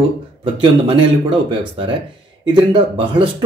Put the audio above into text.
ಪ್ರತಿಯೊಂದು ಮನೆಯಲ್ಲೂ ಕೂಡ ಉಪಯೋಗಿಸ್ತಾರೆ. ಇದರಿಂದ ಬಹಳಷ್ಟು.